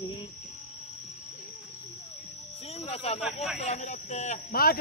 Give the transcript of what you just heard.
シンがさ、残っちゃダメだって。マーク。